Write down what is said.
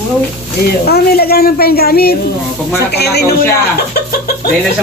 Iyo. Ah, may laganan pa yung gamit. Oh, pag malakaw-lakaw siya, dahil na siya.